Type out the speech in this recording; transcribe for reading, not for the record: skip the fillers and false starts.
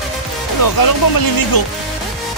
Ano, akala ko ba maliligo?